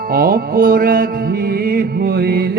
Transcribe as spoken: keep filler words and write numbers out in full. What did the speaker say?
অপরাধী হইলে।